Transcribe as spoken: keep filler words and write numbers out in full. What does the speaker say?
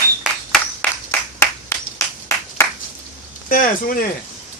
네, 승훈이.